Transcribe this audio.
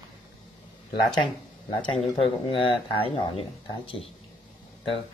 Lá chanh chúng tôi cũng thái nhỏ nhuyễn, thái chỉ tơ.